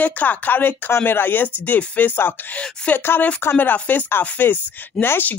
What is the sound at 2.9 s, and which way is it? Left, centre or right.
Speech, left.